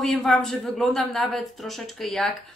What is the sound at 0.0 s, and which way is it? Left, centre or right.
Speech, centre.